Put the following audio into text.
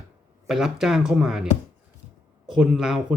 ไปรับจ้างเข้ามาเนี่ย คนลาวคน